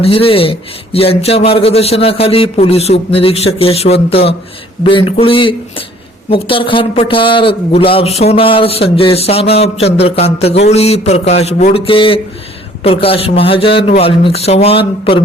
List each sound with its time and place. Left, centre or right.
0.0 s speech: centre